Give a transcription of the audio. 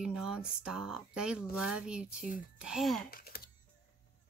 Nonstop. They love you to death.